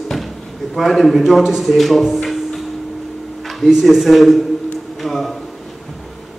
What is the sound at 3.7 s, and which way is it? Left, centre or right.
A man's voice, centre.